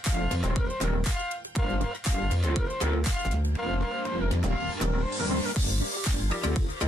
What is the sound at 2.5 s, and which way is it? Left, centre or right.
Music, centre.